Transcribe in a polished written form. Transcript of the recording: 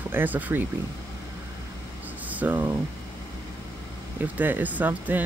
as a freebie. So if that is something